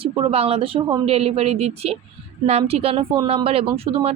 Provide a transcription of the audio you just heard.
পুরো বাংলাদেশে home delivery দিচ্ছি। নাম, ঠিকানা, ফোন নাম্বার এবং শুধুমাত্র।